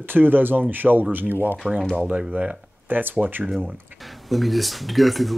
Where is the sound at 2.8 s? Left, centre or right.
Right.